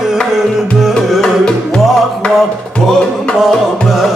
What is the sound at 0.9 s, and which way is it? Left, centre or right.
Music, centre.